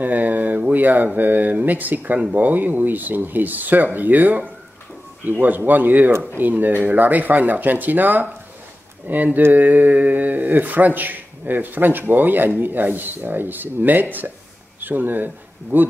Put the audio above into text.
We have a Mexican boy who is in his third year. He was 1 year in La Reja in Argentina, and a French boy I met soon, good.